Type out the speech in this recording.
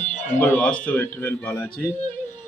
உங்கள் வாஸ்து வெற்றிவேல் பாலாஜி.